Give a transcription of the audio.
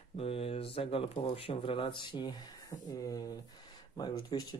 Zagalopował się w relacji, ma już 200.